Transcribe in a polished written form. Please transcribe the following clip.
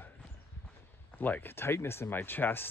like tightness in my chest.